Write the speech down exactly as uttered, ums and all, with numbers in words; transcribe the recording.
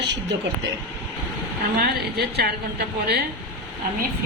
সিদ্ধ করতে। আমার এই যে চার ঘন্টা পরে আমি।